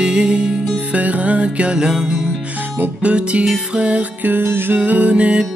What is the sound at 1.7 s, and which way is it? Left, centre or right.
Music, centre.